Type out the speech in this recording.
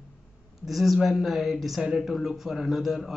This is when I decided to look for another